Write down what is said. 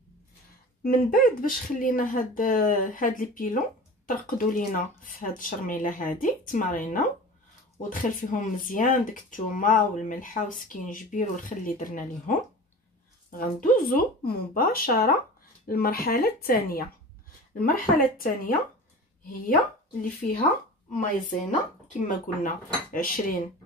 من بعد باش خلينا هاد les pilons ترقدوا لينا في هاد الشرميله هادي، تمارينا ودخل فيهم مزيان ديك الثومه والملحه والسكينجبير والخل اللي درنا ليهم. غندوزو مباشرة للمرحلة الثانية. المرحلة الثانية هي اللي فيها مايزينا كما قلنا 20.